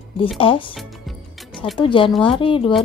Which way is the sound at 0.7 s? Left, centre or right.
Centre.